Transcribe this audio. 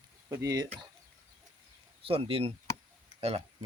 พอดี ส้นดิน อะไรล่ะ